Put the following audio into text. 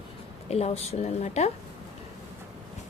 ఇలా వస్తుందన్నమాట.